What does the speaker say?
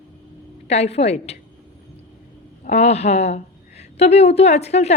Typhoid. আহা, তবে ও তো আজকাল।